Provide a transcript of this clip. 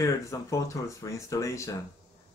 Prepared some photos for installation.